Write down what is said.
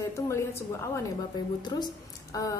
Itu melihat sebuah awan ya Bapak Ibu. Terus